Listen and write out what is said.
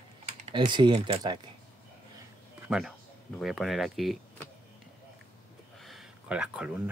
El siguiente ataque. Bueno, lo voy a poner aquí con las columnas.